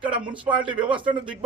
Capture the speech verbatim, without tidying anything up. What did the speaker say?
ఇక్కడ మున్సిపాలిటీ వ్యవస్థను దిగ్బ.